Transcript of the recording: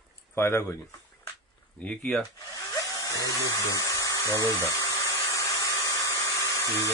फ़ायदा कोई नहीं। ये किया, ऑलमोस्ट डन। ठीक है।